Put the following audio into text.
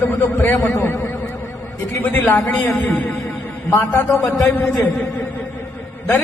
બધો પ્રેમ હતો, એટલી બધી લાગણી હતી. માતા તો બધાય પૂજે.